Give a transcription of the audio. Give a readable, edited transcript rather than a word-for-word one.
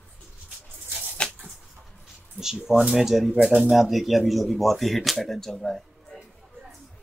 Chiffon में जरी pattern में आप देखिए अभी जो कि बहुत ही हिट पैटर्न चल रहा है।